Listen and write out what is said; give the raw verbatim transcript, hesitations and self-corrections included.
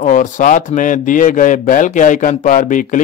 और साथ में दिए गए बेल के आइकन पर भी क्लिक।